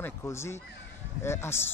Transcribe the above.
Così.